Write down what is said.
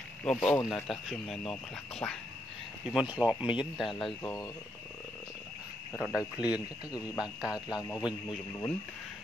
បងប្អូនតែខ្ញុំណែនាំខ្លះខ្លះពីមុនធ្លាប់មានតែឥឡូវក៏រដូវភ្លៀងចឹងទៅគឺវាបានកើតឡើងមកវិញមួយចំនួន។